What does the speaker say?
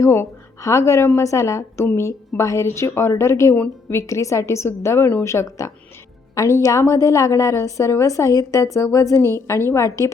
हो, हा गरम मसाला तुम्ही बाहेरची ऑर्डर घेऊन विक्रीसाठी सुद्धा बनवू शकता. आणि यामध्ये लागणारं सर्व साहित्याचं वजनी आणि वाटी.